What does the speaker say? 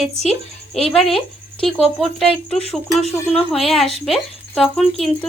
দিয়েছি। এইবারে ঠিক ওপরটা একটু শুকনো শুকনো হয়ে আসবে, তখন কিন্তু।